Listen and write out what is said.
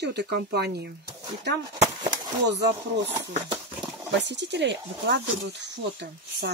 Этой компании. И там по запросу посетителей выкладывают фото.